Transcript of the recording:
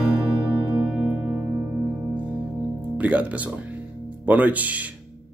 Obrigado, pessoal. Boa noite.